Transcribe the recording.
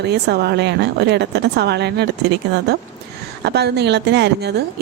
ചെറിയ സവാളയാണ്, ഒരു ഇടത്തരം സവാളയാണ് എടുത്തിരിക്കുന്നത്. അപ്പോൾ അത് നീളത്തിന് അരിഞ്ഞത്.